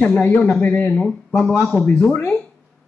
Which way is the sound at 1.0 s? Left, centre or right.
Centre.